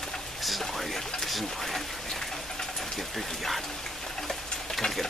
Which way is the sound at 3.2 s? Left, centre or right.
Centre.